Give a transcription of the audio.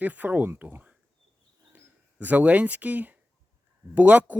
Фронту. Зеленський блокує.